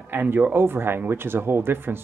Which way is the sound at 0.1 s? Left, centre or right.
Right.